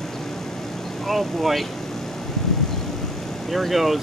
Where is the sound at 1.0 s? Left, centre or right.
Centre.